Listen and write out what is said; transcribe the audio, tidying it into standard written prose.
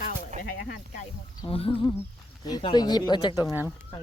ต่าไปให้อาหารไก่หมด ไปหยิบเอาจากตรงนั้น